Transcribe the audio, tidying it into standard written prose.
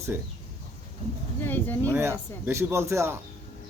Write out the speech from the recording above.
যে এই জন্যই মানে হয়েছে। বেশি বলছে।